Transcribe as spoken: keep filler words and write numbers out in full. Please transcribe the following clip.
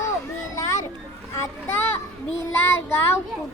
भिलार. आता भिलार गाव.